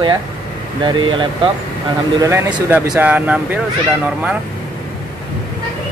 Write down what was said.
Ya dari laptop. Alhamdulillah ini sudah bisa nampil, sudah normal.